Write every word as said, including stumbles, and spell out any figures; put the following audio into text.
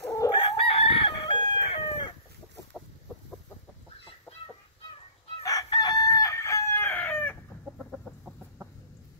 (no speech)